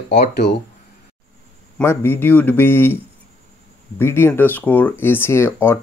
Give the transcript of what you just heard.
Auto. My BD would be BD underscore ACI.